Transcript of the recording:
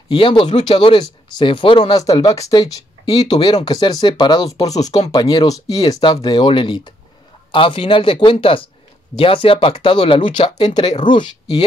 Y ambos luchadores se fueron hasta el backstage y tuvieron que ser separados por sus compañeros y staff de All Elite. A final de cuentas, ya se ha pactado la lucha entre Rush y